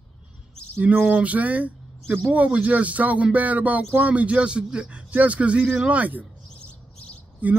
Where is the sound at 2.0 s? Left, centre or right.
Right.